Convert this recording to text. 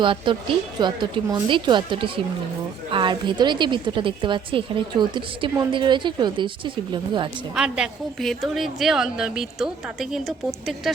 74টি মন্দির, 74টি শিবলিঙ্গ। আর ভেতরে যে বৃত্তটা দেখতে পাচ্ছি, এখানে 34টি মন্দির রয়েছে, 34টি শিবলিঙ্গ আছে। আর দেখো ভেতরে যে বৃত্ত, তাতে কিন্তু প্রত্যেকটা।